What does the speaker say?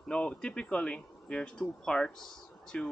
Now, typically, there's two parts to